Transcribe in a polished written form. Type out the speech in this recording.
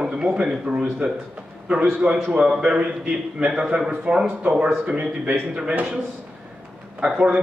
The movement in Peru is that Peru is going through a very deep mental health reforms towards community-based interventions. According